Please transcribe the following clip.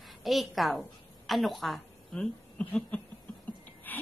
Eh ikaw, ano ka? Hmm?